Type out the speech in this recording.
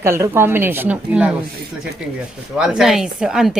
Colour combination. ఇలాగ వస్తాయి. ఇట్లా సెట్టింగ్ చేసుకోవచ్చు వాళ్ళ. నైస్, అంతే.